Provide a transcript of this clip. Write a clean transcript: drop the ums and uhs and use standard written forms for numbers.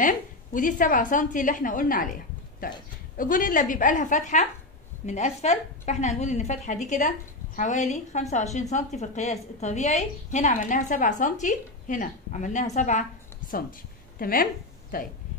تمام. ودي 7 سنتي اللي إحنا قلنا عليها. طيب الجونيلا بيبقى لها فتحة من أسفل، فإحنا هنقول ان الفتحة دي كده حوالي 25 سنتي في القياس الطبيعي. هنا عملناها 7 سنتي، هنا عملناها 7 سنتي. تمام. طيب.